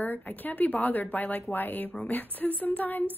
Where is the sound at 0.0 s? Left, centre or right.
Left.